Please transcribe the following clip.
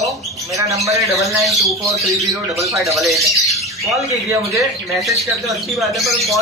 मेरा नंबर है 9924305588। कॉल कीजिए मुझे, मैसेज करते हो अच्छी बात है, पर कॉल।